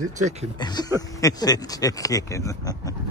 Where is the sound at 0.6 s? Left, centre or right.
Centre.